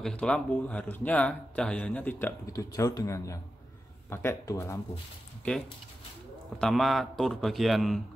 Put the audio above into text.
Pakai satu lampu harusnya cahayanya tidak begitu jauh dengan yang pakai dua lampu. Oke, pertama tur bagian.